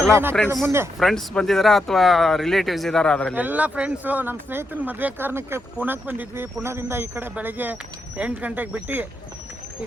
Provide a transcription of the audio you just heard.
ಎಲ್ಲ ಫ್ರೆಂಡ್ಸ್. ಮುಂದೆ? ಫ್ರೆಂಡ್ಸ್ ಬಂದಿದಾರಾ ಅಥವಾ ರಿಲೇಟಿವ್ಸ್ ಇದಾರಾ ಅದರಲ್ಲಿ? ಎಲ್ಲ ಫ್ರೆಂಡ್ಸು. ನಮ್ಮ ಸ್ನೇಹಿತನ ಮದುವೆ ಕಾರಣಕ್ಕೆ ಪುಣೆಗೆ ಬಂದಿದ್ವಿ. ಪುಣೆದಿಂದ ಈ ಕಡೆ ಬೆಳಗ್ಗೆ 8 ಗಂಟೆಗೆ ಬಿಟ್ಟು.